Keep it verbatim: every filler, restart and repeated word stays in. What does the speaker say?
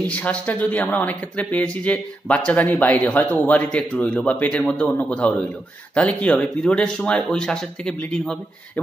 এই শ্বাসটা যদি আমরা অনেক ক্ষেত্রে পেয়েছি যে বাচ্চাদানি বাইরে হয়তো ওভারিতে একটু রইলো বা পেটের মধ্যে অন্য কোথাও রইলো, তাহলে কি হবে, পিরিয়ডের সময় ওই শ্বাসের থেকে ব্লিডিং হবে।